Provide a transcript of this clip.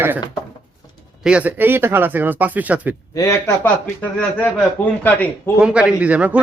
আচ্ছা ঠিক আছে, এই একটা খাট আছে এখানে 5 ফিট 7 ফিট। এই একটা 5 ফিট আছে, foam cutting. Foam cutting design, মানে।